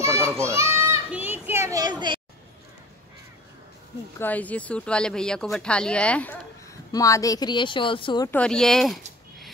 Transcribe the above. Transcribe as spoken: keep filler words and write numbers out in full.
ऊपर करो थोड़ा। ठीक है, भेज दे। गाइस ये सूट वाले भैया को बैठा लिया है, माँ देख रही है शॉल सूट और ये।